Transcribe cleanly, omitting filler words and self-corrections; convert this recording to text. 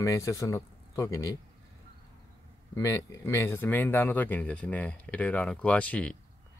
面接の時に、面談の時にですね、いろいろ詳しい。